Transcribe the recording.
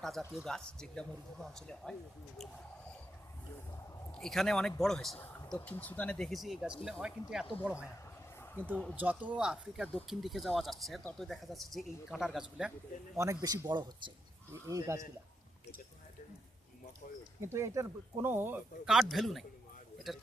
জাতীয় গাছ যেগুলো মরুভূমি অঞ্চলে হয়, এখানে অনেক বড় হয়েছে। আমি দক্ষিণ সুদানে দেখেছি এই গাছগুলো হয়, কিন্তু এত বড় হয় না। কিন্তু যত আফ্রিকার দক্ষিণ দিকে যাওয়া যাচ্ছে তত দেখা যাচ্ছে যে এই কাঁটার গাছগুলো অনেক বেশি বড় হচ্ছে, এই গাছগুলা। কিন্তু এটার কোনো কাঠ ভ্যালু নেই, এটার।